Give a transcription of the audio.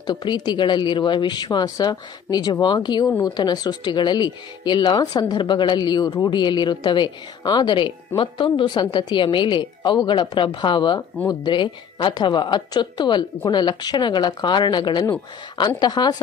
ಪ್ರೀತಿಗಳಲ್ಲಿರುವ ವಿಶ್ವಾಸ ನಿಜವಾಗಿಯೂ ನೂತನ ಸೃಷ್ಟಿಗಳಲ್ಲಿ ಎಲ್ಲ ಸಂದರ್ಭಗಳಲ್ಲಿಯೂ ರೂಢಿಯಲ್ಲಿರುತ್ತವೆ. ಆದರೆ ಮತ್ತೊಂದು ಸಂತತಿಯ ಮೇಲೆ ಅವುಗಳ ಪ್ರಭಾವ, ಮುದ್ರೆ ಅಥವಾ ಅಚ್ಚೊತ್ತುವ ಗುಣಲಕ್ಷಣಗಳ ಕಾರಣಗಳನ್ನು ಅಂತಹ.